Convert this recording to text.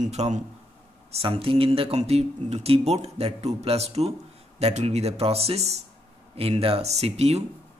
From something in the keyboard, that 2 plus 2, that will be the process in the CPU.